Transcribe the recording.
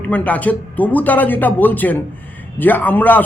আছে, তবু তারা যেটা বলছেন যে আমরা